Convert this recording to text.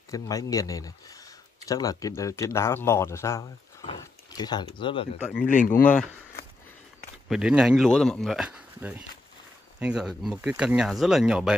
Cái máy nghiền này này chắc là cái đá mòn là sao ấy. Cái hàng rất là. Hiện tại Mỹ Linh cũng phải đến nhà anh Lúa rồi mọi người. Đây, anh ở một cái căn nhà rất là nhỏ bé.